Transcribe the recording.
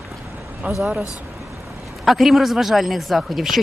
А зараз? А крім розважальних заходів, що